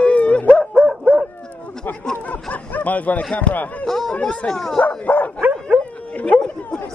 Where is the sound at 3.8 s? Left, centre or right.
Centre.